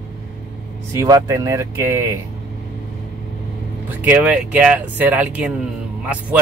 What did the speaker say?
Sí va a tener que, pues, que ser alguien más fuerte.